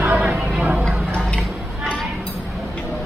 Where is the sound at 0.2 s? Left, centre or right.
Centre.